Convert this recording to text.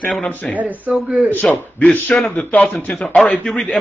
What I'm saying? That is so good. So, discern of the thoughts and intents. All right, if you read the